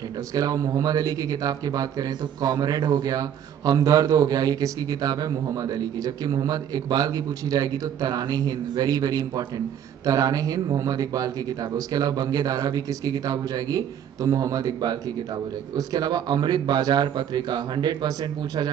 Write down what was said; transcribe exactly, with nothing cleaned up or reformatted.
उसके अलावा मोहम्मद अली की किताब की बात करें तो कॉमरेड हो गया, हमदर्द हो गया, ये किसकी किताब है? मोहम्मद अली की। जबकि मोहम्मद इकबाल की पूछी जाएगी तो तराने Hind, very very important, तराने Hind Mohammad Iqbal की किताब है। उसके अलावा बंगे दारा भी किसकी किताब हो जाएगी? तो मोहम्मद इकबाल की किताब हो जाएगी। उसके अलावा अमृत बाजार पत्रिका हंड्रेड परसेंट पूछा जाए।